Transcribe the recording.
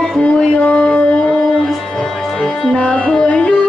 Kują. Na wojnu.